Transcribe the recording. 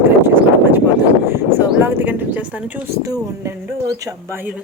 చేసుకోవడం మర్చిపోతాను. So vlog అయితే కంటిన్యూ చేస్తాను, చూస్తూ ఉండండి. అబ్బా, ఈరోజు.